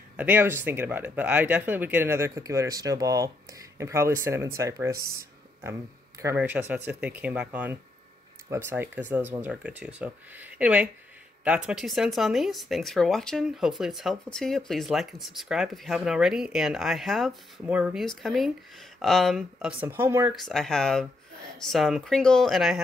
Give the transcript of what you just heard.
I think I was just thinking about it, but I definitely would get another Cookie Butter Snowball and probably Cinnamon Cypress, Cranberry Chestnuts if they came back on website, because those ones are good too. So anyway, that's my 2 cents on these. Thanks for watching. Hopefully it's helpful to you. Please like and subscribe if you haven't already. And I have more reviews coming of some Homeworx. I have some Kringle, and I